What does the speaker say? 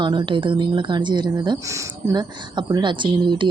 കേട്ടോ ഇത് നിങ്ങളെ കാണിച്ചു തരുന്നത്. ഇന്ന് അപ്പുണ്ണിയുടെ അച്ഛൻ ഇന്ന് വീട്ടിൽ.